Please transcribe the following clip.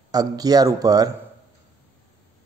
11 ઉપર.